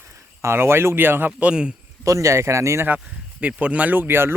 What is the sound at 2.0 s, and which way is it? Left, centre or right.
Speech, right.